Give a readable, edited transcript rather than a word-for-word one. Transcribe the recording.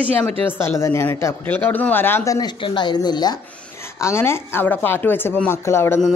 ചെയ്യാൻ പറ്റിയൊരു സ്ഥലം തന്നെയാണ് കേട്ടോ. കുട്ടികൾക്ക് അവിടെ നിന്ന് വരാൻ തന്നെ ഇഷ്ടമുണ്ടായിരുന്നില്ല. അങ്ങനെ അവിടെ പാട്ട് വെച്ചപ്പോൾ മക്കൾ അവിടെ നിന്ന്.